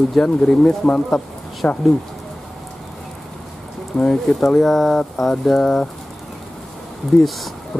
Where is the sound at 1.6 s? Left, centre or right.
Left.